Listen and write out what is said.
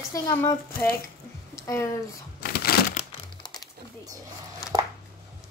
Next thing I'm gonna pick is these.